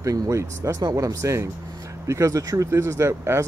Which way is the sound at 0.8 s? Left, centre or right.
Right.